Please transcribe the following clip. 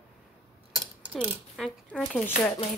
I can show it later.